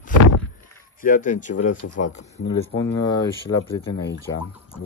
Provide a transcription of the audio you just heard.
Fii atent ce vreau să fac. Le spun și la prieteni aici.